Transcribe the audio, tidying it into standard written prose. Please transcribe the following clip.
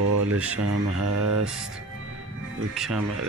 بالش هم هست. کمر.